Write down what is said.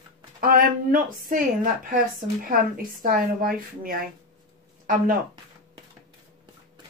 I am not seeing that person permanently staying away from you. I'm not.